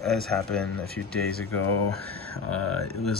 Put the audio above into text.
This happened a few days ago. It was